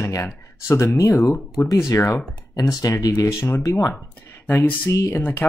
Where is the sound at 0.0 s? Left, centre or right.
Left.